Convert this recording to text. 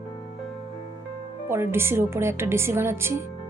পরের ডিসির ওপরে একটা ডিসি বানাচ্ছি।